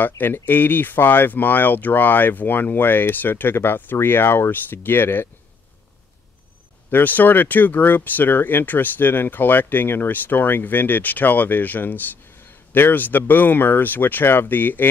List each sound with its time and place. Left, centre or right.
0.0 s speech: left
6.9 s speech: left